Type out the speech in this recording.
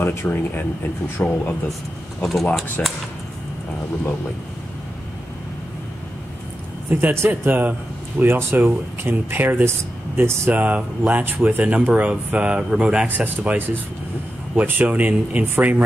Monitoring and control of the lockset remotely. I think that's it. We also can pair this latch with a number of remote access devices. What's shown in frame.